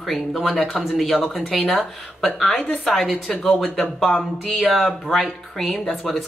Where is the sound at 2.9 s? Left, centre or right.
Centre.